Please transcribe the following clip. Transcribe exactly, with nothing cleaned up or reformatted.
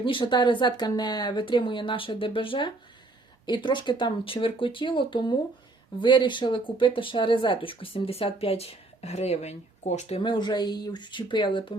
Вірніше, та розетка не витримує наше Д Б Ж і трошки там чверкотіло, тому вирішили купити ще розеточку, сімдесят п'ять гривень коштує. Ми вже її вчепили.